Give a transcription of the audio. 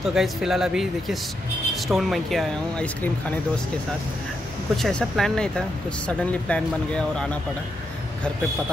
तो गाइस फ़िलहाल अभी देखिए स्टोन मंकी आया हूँ आइसक्रीम खाने दोस्त के साथ। कुछ ऐसा प्लान नहीं था, कुछ सडनली प्लान बन गया और आना पड़ा। घर पे पता।